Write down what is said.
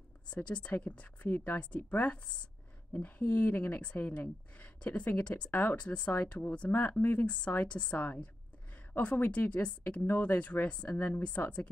So just take a few nice deep breaths, inhaling and exhaling. Take the fingertips out to the side towards the mat, moving side to side. Often we do just ignore those wrists and then we start to